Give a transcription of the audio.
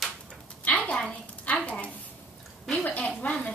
I got it. I got it. We were at Grandma's.